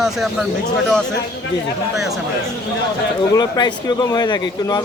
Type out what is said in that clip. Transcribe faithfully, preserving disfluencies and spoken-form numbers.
আছে আপনার মিক্স ব্যাটও আছে, জি জি। দুটোই আছে আমার কাছে। আচ্ছা, ওগুলোর প্রাইস কীরকম হয়ে থাকে একটু?